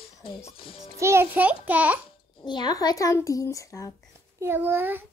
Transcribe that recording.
Heute ist Dienstag. Die Geschenke? Ja, heute am Dienstag. Ja.